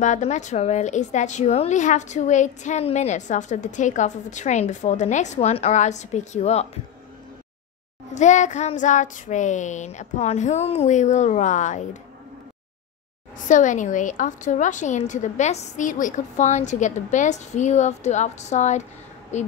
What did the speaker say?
About the Metrorail is that you only have to wait 10 minutes after the takeoff of a train before the next one arrives to pick you up. There comes our train, upon whom we will ride. So anyway, after rushing into the best seat we could find to get the best view of the outside, we